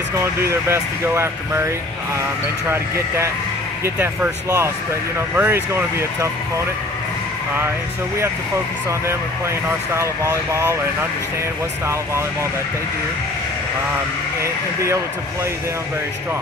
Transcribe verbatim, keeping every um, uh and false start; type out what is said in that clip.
Is going to do their best to go after Murray um, and try to get that get that first loss. But you know, Murray is going to be a tough opponent, uh, and so we have to focus on them and playing our style of volleyball and understand what style of volleyball that they do, um, and, and be able to play them very strong.